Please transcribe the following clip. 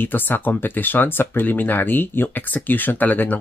Dito sa competition, sa preliminary, yung execution talaga ng